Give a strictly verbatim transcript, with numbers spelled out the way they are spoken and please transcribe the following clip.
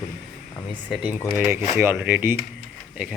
আমি সেটিং করে রেখেছি অলরেডি। এখানে।